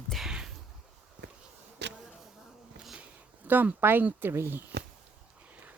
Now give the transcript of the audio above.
Ito ang pine tree.